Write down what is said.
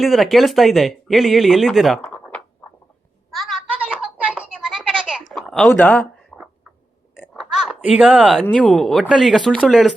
ಎಲ್ಲಿದ್ದೀರಾ? ಕೇಳಿಸ್ತಾ ಇದೆ, ಹೇಳಿ ಹೇಳಿ, ಎಲ್ಲಿದ್ದೀರಾ? ನಾನು ಆಟೋದಲ್ಲಿ ಹೋಗ್ತಾ ಇದ್ದೀನಿ ಮನೆ ಕಡೆಗೆ. ಹೌದಾ? ಈಗ ನೀವು ಒಟ್ಟಿನಲ್ಲಿ ಈಗ ಸುಳ್ಳು ಸುಳ್ಳು.